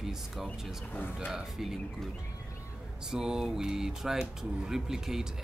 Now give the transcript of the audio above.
His sculptures called Feeling Good. So we tried to replicate.